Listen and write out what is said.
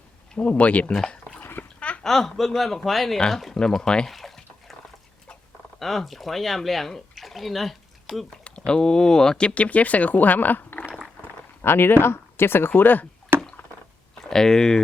โอ้บ่เห็นนะ เอาเบิ่งหน่วยบักหอยนี่ อ่ะเริ่มบักหอย เอาบักหอยยามแรงนี่นะ โอ้เอาเก็บเก็บเก็บใส่กระคูหำเอานี่เด้อเอาเก็บใส่กระคูเด้อเออ